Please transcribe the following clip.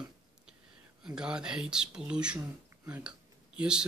God hates pollution. Like yesterday.